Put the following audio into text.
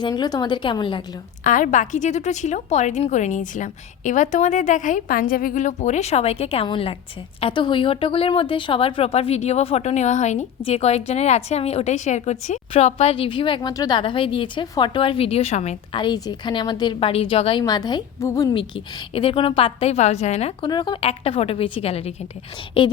ডিজাইনগুলো তোমাদের কেমন লাগলো। আর বাকি যে দুটো ছিল পরের দিন করে নিয়েছিলাম। এবার তোমাদের দেখাই পাঞ্জাবিগুলো পরে সবাইকে কেমন লাগছে। এত হই হট্টগোলের মধ্যে সবার প্রপার ভিডিও বা ফটো নেওয়া হয়নি, যে কয়েকজনের আছে আমি ওটাই শেয়ার করছি। প্রপার রিভিউ একমাত্র দাদাভাই দিয়েছে ফটো আর ভিডিও সমেত। আর এই যে এখানে আমাদের বাড়ির জগাই মাধাই, বুবুন মিকি, এদের কোনো পাত্তাই পাওয়া যায় না। কোনো রকম একটা ফটো পেয়েছি গ্যালারি ঘেঁটে। এই।